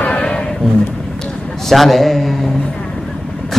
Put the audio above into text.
သျႃးလႄႈ။ ၶ